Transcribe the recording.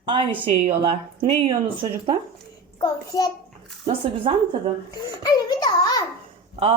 Aynı şeyi yiyorlar. Ne yiyorsunuz çocuklar? Gofret. Nasıl, güzel mi tadı? Anne bir daha.